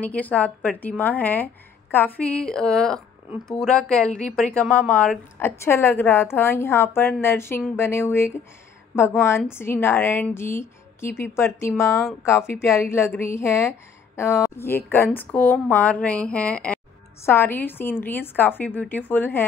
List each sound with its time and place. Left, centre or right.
0.0 s a woman's voice: centre
12.0 s a woman's voice: centre
12.3 s a woman's voice: centre